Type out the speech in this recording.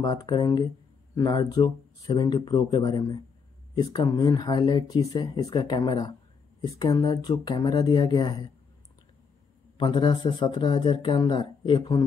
बात करेंगे Narzo 70 pro के बारे में। इसका मेन हाईलाइट चीज़ है इसका कैमरा। इसके अंदर जो कैमरा दिया गया है 15 से 17 हज़ार के अंदर ये फ़ोन।